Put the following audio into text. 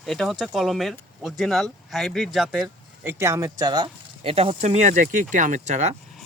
এটা হচ্ছে কলমের অরিজিনাল হাইব্রিড জাতের একটি আমের চারা। এটা হচ্ছে মিয়াজাকি একটি আমের চারা।